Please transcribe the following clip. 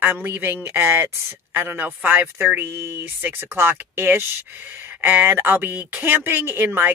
I'm leaving at, I don't know, 5:30, 6 o'clock-ish. And I'll be camping in my